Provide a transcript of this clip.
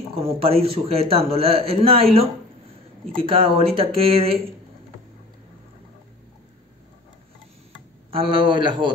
Como para ir sujetando el nylon y que cada bolita quede al lado de las otras.